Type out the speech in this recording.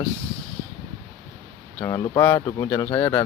Jangan lupa dukung channel saya dan